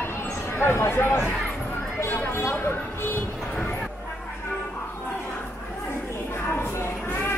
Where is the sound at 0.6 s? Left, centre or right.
Left.